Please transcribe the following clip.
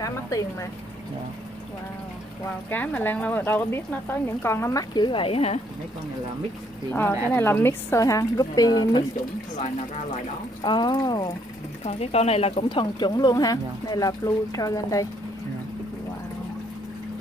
Cá mắc tiền mà. Dạ. Wow, wow, cá mà Lan đâu có biết nó có những con nó mắc dữ vậy hả? Mấy con này là mix thì nó Cái này là mix thôi ha, guppy mix. Chủng, loài nào ra loài đó. Oh, còn cái con này là cũng thuần chủng luôn ha. Dạ. Này là Blue Dragon đây. Dạ. Wow.